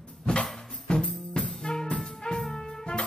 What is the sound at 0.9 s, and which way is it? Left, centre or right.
Music, left.